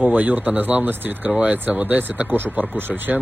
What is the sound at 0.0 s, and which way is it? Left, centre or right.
Speech, right.